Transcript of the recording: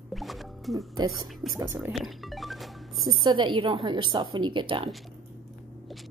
This goes over here. This is so that you don't hurt yourself when you get done.